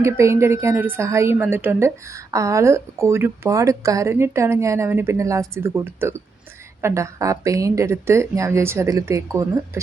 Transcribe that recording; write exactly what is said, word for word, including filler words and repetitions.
എനിക്ക് പെയിന്റ് അടിക്കാനൊരു സഹായിയും വന്നിട്ടുണ്ട്. ആൾ ഒരുപാട് കരഞ്ഞിട്ടാണ് ഞാൻ അവന് പിന്നെ ലാസ്റ്റ് ഇത് കൊടുത്തത്. കണ്ടോ, ആ പെയിന്റ് എടുത്ത് ഞാൻ വിചാരിച്ചു അതിൽ തേക്കുമെന്ന്.